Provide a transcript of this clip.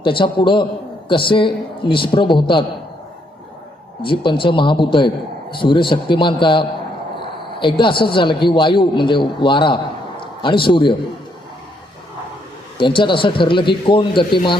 त्याच्या पुढं कसे निष्प्रभ होतात जी पंचमहाभूत आहेत. सूर्य शक्तिमान का? एकदा असंच झालं की वायू म्हणजे वारा आणि सूर्य यांच्यात असं ठरलं की कोण गतिमान.